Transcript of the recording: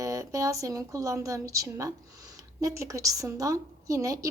Beyaz zemin kullandığım için ben netlik açısından yine.